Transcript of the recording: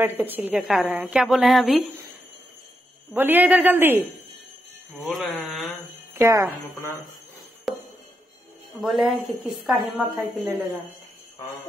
बैठ के छील के खा रहे हैं। क्या बोले हैं अभी? बोलिए इधर जल्दी। बोले हैं क्या? हम अपना बोले हैं कि किसका हिम्मत है कि ले लेगा। हाँ।